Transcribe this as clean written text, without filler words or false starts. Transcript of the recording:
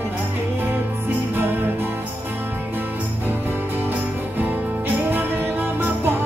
Etsimään. Eihän elämä.